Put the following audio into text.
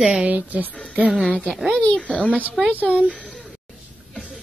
So just gonna get ready, put all my sprays on.